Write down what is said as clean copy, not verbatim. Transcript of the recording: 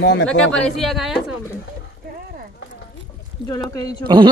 Lo que aparecían allá, hombre. Yo lo que he dicho.